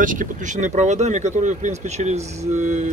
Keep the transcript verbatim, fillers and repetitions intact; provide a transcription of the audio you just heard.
Датчики подключены проводами, которые, в принципе, через